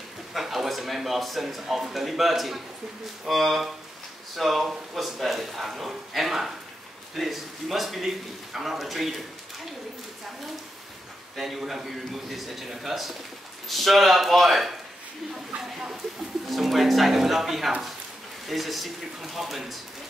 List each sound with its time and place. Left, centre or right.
0.3 s speech: centre
11.3 s speech: centre